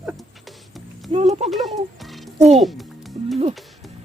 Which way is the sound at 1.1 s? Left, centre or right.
Right.